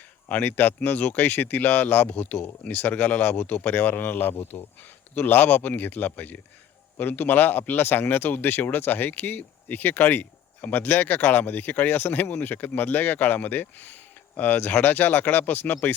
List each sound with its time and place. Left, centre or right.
0.3 s speech: left